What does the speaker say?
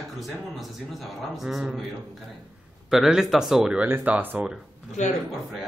Crucémonos, así nos agarramos. Y solo me vieron con cara de... Pero él está sobrio, él estaba sobrio. No, Claro. Por fregar.